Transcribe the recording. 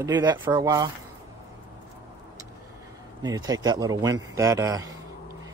Do that for a while. Need to take that little that.